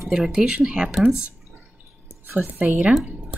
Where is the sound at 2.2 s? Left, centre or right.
Right.